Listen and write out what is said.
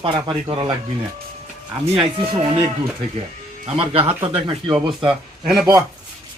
পারাপারি করা লাগবি না। আমি আইছি তো অনেক দূর থেকে, আমার গা হাত পা দেখ না কি অবস্থা। এখানে বহ।